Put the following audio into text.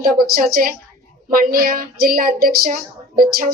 पक्षाचे माननीय जिल्हा अध्यक्ष बच्छाव.